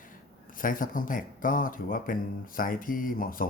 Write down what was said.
ไซส์ subcompact ก็ถือว่าเป็นไซส์ที่เหมาะสม